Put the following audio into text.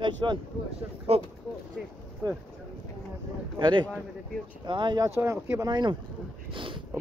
Son. Up. Ready? Aye, that's all right. I'll keep an eye on him.